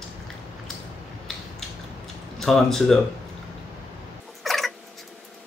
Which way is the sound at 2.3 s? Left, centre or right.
Centre.